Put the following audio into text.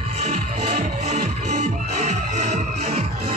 (no speech)